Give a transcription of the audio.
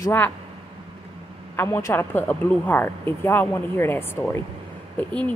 I want y'all to put a blue heart if y'all want to hear that story. But anyway.